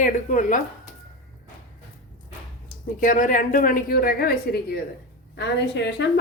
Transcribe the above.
എടുക്കുകയുള്ളൂ. മിക്കവാറും 2 മണിക്കൂറൊക്കെ വെച്ചിരിക്കും ഇത്. അതിനുശേഷം.